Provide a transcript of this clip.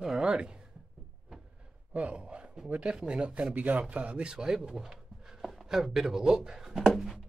Alrighty. Well, we're definitely not going to be going far this way, but we'll have a bit of a look.